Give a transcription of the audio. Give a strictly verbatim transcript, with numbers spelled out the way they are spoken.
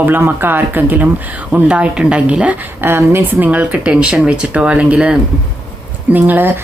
Problem ഒക്കെ ആർക്കെങ്കിലും ഉണ്ടായിട്ടുണ്ടെങ്കിൽ, മീൻസ് നിങ്ങൾക്ക് ടെൻഷൻ വെച്ചിട്ടോ അല്ലെങ്കിൽ നിങ്ങൾ.